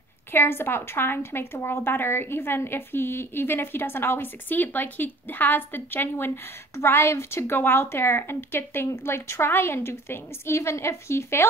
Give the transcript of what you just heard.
Cares about trying to make the world better, even if he doesn't always succeed. Like, he has the genuine drive to go out there and get things, like, try and do things, even if he fails.